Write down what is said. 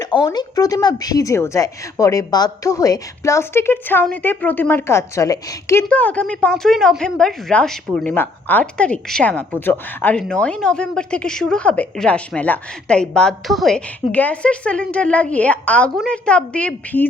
অনেক প্রতিমা ভিজেও যায়। পরে বাধ্য হয়ে প্লাস্টিকের ছাউনিতে প্রতিমার কাজ চলে। কিন্তু আগামী 5ই নভেম্বর রাস পূর্ণিমা, 8 তারিখ শ্যামা পুজো, আর 9 নভেম্বর থেকে শুরু হবে রাসমেলা। তাই বাধ্য হয়ে গ্যাসের সিলিন্ডার লাগিয়ে আগুনের তাপ দিয়ে ভিজে।